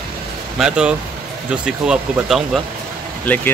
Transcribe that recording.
मैं तो जो सीखा हूँ आपको बताऊँगा, लेकिन।